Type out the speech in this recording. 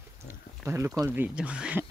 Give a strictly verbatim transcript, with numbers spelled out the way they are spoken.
Parlo col video.